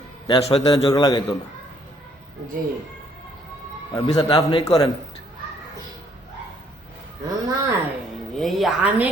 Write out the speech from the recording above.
তার শয়তানের ঝগড়া লাগাইতো না। জি। আর বিচারটা আপনি করেন। না, এই আমি।